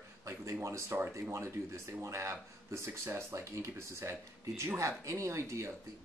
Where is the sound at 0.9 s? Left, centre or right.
Right.